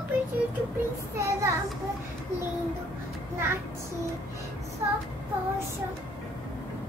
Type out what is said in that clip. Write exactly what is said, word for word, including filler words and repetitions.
Vestido de princesa lindo aqui. Só poxa.